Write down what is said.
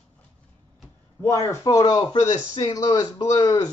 Wire photo for the St. Louis Blues,